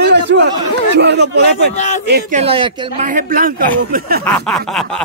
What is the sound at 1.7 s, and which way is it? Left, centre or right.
Speech, left.